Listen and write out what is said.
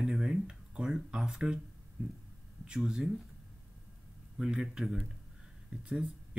An event called after choosing will get triggered. It says